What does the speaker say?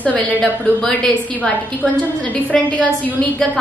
వెళ్ళేటప్పుడు బర్త్డేస్కి వాటికి కొంచెం డిఫరెంట్గా యూనిక్గా.